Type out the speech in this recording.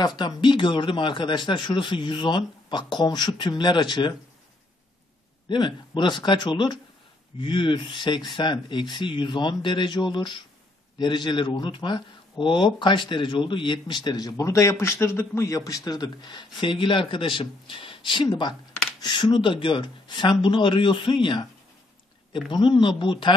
Taraftan bir gördüm arkadaşlar. Şurası 110. Bak komşu tümler açı. Değil mi? Burası kaç olur? 180 eksi 110 derece olur. Dereceleri unutma. Hop kaç derece oldu? 70 derece. Bunu da yapıştırdık mı? Yapıştırdık. Sevgili arkadaşım. Şimdi bak şunu da gör. Sen bunu arıyorsun ya. Bununla bu ters